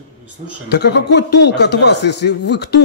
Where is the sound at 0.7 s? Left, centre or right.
Left.